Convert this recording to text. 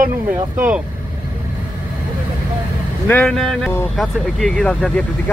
Αυτό. Ναι. Κάτσε εκεί, τα διακριτικά.